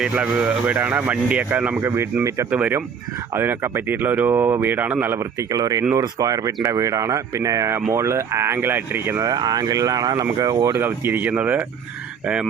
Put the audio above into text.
വീടാണ്. വണ്ടിയൊക്കെ നമുക്ക് വീട്ടിന് മുറ്റത്ത് വരും. അതിനൊക്കെ പറ്റിയിട്ടുള്ള ഒരു വീടാണ്. നല്ല വൃത്തിക്കുള്ള ഒരു 800 സ്ക്വയർ ഫീറ്റിന്റെ വീടാണ്. പിന്നെ മുകളിൽ ആംഗിളായിട്ടിരിക്കുന്നത്. ആംഗിളിലാണ് നമുക്ക് ഓട് കവിത്തിയിരിക്കുന്നത്.